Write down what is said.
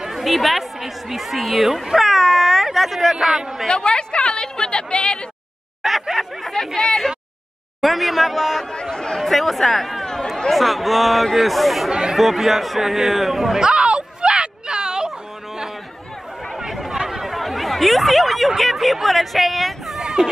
The best HBCU. That's a good compliment. The worst college with the baddest. The baddest. Want me in my vlog? Say what's up. What's up, vlog? It's 4PF shit here. Oh, fuck no! What's going on? You see when you give people a chance?